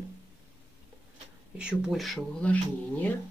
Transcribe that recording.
Еще больше увлажнения.